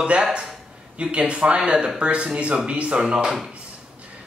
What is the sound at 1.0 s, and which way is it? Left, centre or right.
Speech, right.